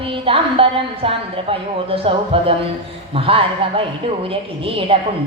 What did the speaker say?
പീതാംബരം സാന്ദ്രപയോദ സൗഭഗം മഹാർഹ വൈഡൂര്യ കിരീട.